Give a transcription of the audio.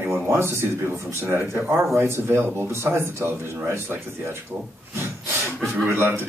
Anyone wants to see the people from Synetic, there are rights available besides the television rights, like the theatrical, which we would love to